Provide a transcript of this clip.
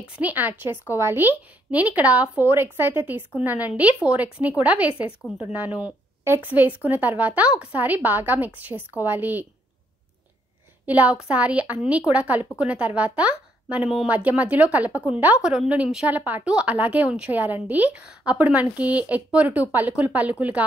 ఎగ్స్ని యాడ్ చేసుకోవాలి. నేను ఇక్కడ 4 ఎగ్స్ అయితే తీసుకున్నానండి. 4 ఎగ్స్ని కూడా వేసేసుకుంటున్నాను. ఎగ్స్ వేసుకున్న తర్వాత ఒకసారి బాగా మిక్స్ చేసుకోవాలి. ఇలా ఒకసారి అన్నీ కూడా కలుపుకున్న తర్వాత మనము మధ్య మధ్యలో కలపకుండా ఒక 2 నిమిషాల పాటు అలాగే ఉంచేయాలండి. అప్పుడు మనకి ఎగ్ పొరుటు పలుకులు పలుకులుగా.